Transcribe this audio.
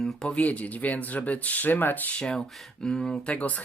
powiedzieć. Więc żeby trzymać się tego